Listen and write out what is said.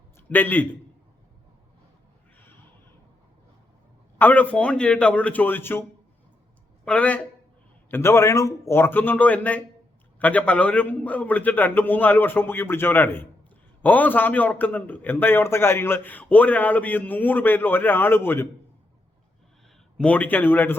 ഡൽഹിയിൽ. അവിടെ ഫോൺ ചെയ്തിട്ട് അവരോട് ചോദിച്ചു, വളരെ എന്താ പറയണു, ഓർക്കുന്നുണ്ടോ എന്നെ? കാരണം പലരും വിളിച്ചിട്ട് 2, 3, 4 വർഷം മുമ്പ് വിളിച്ചവരാണേ. ഓ സ്വാമി ഓർക്കുന്നുണ്ട്, എന്താ അവിടുത്തെ കാര്യങ്ങൾ? ഒരാൾ ഈ 100 പേരിൽ ഒരാൾ പോലും മോഡിക്ക് അനുകൂലമായിട്ട്.